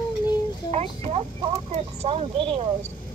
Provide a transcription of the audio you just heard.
I just posted some videos.